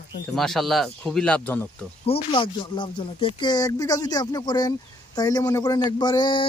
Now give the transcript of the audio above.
তো মাশাল্লাহ খুবই লাভজনক তো। খুব লাভজনক। এক বিঘা যদি আপনি করেন তাইলে মনে করেন একবারে।